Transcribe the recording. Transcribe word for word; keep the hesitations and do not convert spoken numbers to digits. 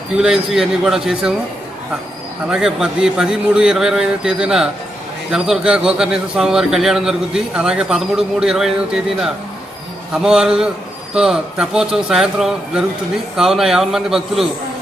Queue lines ఇవన్నీ కూడా చేసాము. అ- అలాగే పది పది మూడు ఇరవై ఇరవై ఐదు తేదీన జలదుర్గ గోకర్ణేశ్వర స్వామివారి కళ్యాణం జరుగుద్ది. అలాగే పదమూడు మూడు ఇరవై ఐదవ తేదీన అమ్మవారితో తెప్పోత్సవం సాయంత్రం జరుగుతుంది. కావున యాభై మంది భక్తులు.